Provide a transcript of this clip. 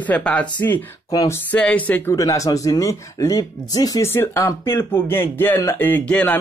Fè pati Konsèy Sekirite Nasyonzini, li difisil anpil pou gen gè nan.